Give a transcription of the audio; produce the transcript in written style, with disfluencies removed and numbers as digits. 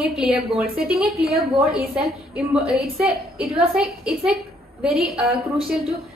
A clear goal. Setting a clear goal is an it's a it was a it's a very crucial to